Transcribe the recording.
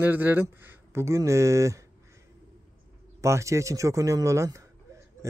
Dilerim. Bugün bahçe için çok önemli olan